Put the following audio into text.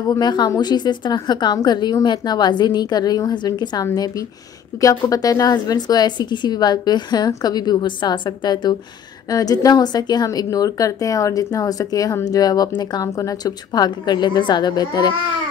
वो मैं खामोशी से इस तरह का काम कर रही हूँ, मैं इतना वाज़ेह नहीं कर रही हूँ हस्बैंड के सामने भी, क्योंकि आपको पता है ना हस्बैंड्स को ऐसी किसी भी बात पे कभी भी गुस्सा आ सकता है। तो जितना हो सके हम इग्नोर करते हैं और जितना हो सके हम जो है वो अपने काम को ना छुप छुपा के कर लें तो ज़्यादा बेहतर है।